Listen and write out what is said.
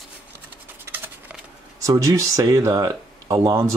So would you say that Alonzo